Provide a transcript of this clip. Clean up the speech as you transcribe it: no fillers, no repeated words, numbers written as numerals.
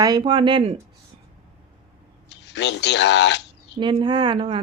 พ่อเน้น เน้นที่ 5 เน้น 5 เนาะค่ะ